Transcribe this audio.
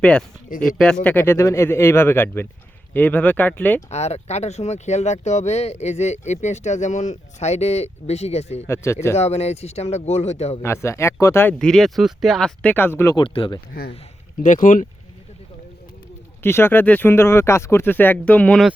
প্যাচ, এই প্যাচটা কেটে দেবেন। এই যে এইভাবে কাটবেন, এইভাবে কাটলে। আর কাটার সময় খেয়াল রাখতে হবে, এই যে এই পেঁচটা যেমন সাইডে বেশি গেছে, এটা হবে না, এই সিস্টেমটা গোল হতে হবে। আচ্ছা, এক কথায় ধীরে সুস্থে আস্তে কাজগুলো করতে হবে। হ্যাঁ। দেখুন কৃষকরা যে সুন্দরভাবে কাজ করতেছে, একদম মনে হচ্ছে।